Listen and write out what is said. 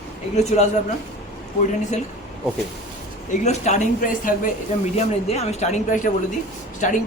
এগুলো চলে আসবে আপনার পৈঠানি সিল্ক। এগুলো স্টার্টিং প্রাইস থাকবে, এটা মিডিয়াম রেঞ্জে। আমি স্টার্টিং প্রাইসটা বলে দিই, স্টার্টিং।